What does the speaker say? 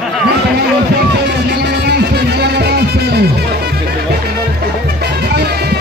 No te va a golpear, Pedro, ya la ganaste, ya la ganaste.